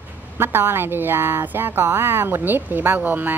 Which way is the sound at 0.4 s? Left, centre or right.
Right.